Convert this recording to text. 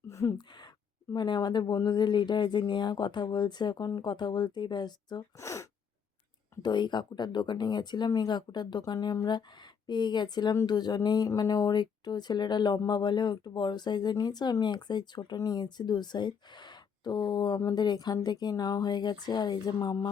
মানে আমাদের বন্ধুদের লিডার এই যে নেহা কথা বলছে, এখন কথা বলতেই ব্যস্ত। তো এই কাকুটার দোকানে গেছিলাম, এই কাকুটার দোকানে আমরা পেয়ে গেছিলাম দুজনেই, মানে ওর একটু ছেলেটা লম্বা বলে ও একটু বড় সাইজের নিয়েছে, আমি এক সাইজ ছোটো নিয়েছি, দু সাইজ। তো আমাদের এখান থেকেই নেওয়া হয়ে গেছে। আর এই যে মাম্মা।